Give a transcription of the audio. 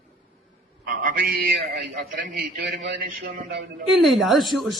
അപ്പൊ ഈ അത്രയും ഹീറ്റ് വരുമ്പോ അതിന് ഇഷ്യൂ ഒന്നും ഉണ്ടാവില്ലല്ലോ? ഇല്ല, അത്.